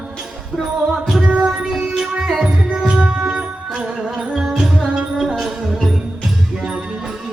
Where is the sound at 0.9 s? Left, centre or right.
Centre.